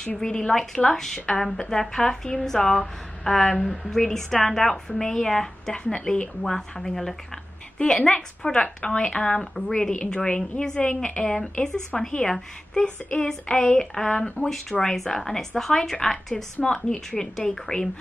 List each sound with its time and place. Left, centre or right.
0.0 s a woman's voice: centre